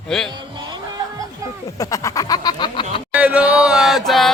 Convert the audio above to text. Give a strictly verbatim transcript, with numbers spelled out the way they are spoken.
เฮ้ย ไม่รู้ว่าจะ